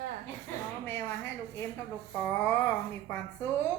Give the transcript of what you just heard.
ขอแม่ว่าให้ลูกเอ็มกับลูกปอ มีความสุข